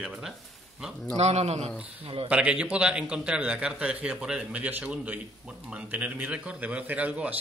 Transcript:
¿Verdad? ¿No? No. No lo es. Para que yo pueda encontrar la carta elegida por él en medio segundo y, bueno, mantener mi récord, debo hacer algo así.